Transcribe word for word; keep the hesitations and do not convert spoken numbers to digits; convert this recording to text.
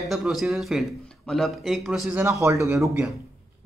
The process is failed, मतलब एक process है ना हॉल्ट हो गया, रुक गया।